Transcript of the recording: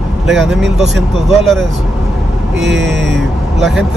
Le gané $1,200 y la gente.